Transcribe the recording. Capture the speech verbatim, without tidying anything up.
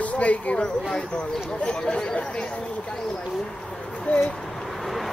Sneaky little lay-by.